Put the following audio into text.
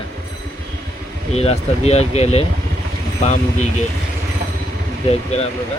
এই রাস্তা দিয়ে গেলে বাম দিকে দেখবেন আপনারা।